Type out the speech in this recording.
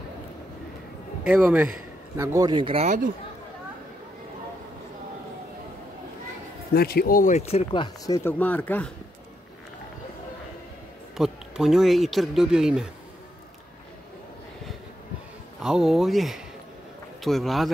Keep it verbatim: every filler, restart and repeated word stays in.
Evo me na Gornjem gradu. Znači, ovo je crkva Svetog Marka. Po, po njoj je i trg dobio ime. A ovo ovdje, to je vlada.